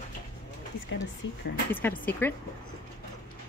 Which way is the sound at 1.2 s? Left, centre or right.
Left.